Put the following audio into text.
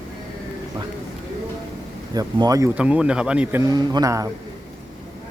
มา ครับหมออยู่ทางนู้นนะครับ อันนี้เป็นหัวหน้าครับ